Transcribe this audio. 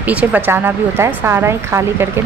पीछे बचाना भी होता है, सारा ही खाली करके।